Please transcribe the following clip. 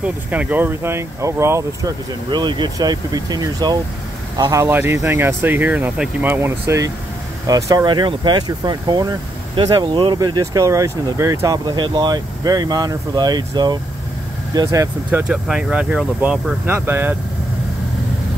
Just kind of go over everything. Overall, this truck is in really good shape to be 10 years old. I'll highlight anything I see here and I think you might want to see. Start right here on the passenger front corner. It does have a little bit of discoloration in the very top of the headlight. Very minor for the age though. Does have some touch-up paint right here on the bumper. Not bad.